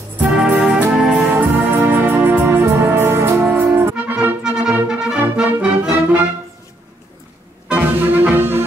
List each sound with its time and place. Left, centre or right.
0.2 s music: right
3.4 s brass instrument: right
3.9 s music: centre
4.4 s music: centre
5.2 s brass instrument: centre
7.7 s music: right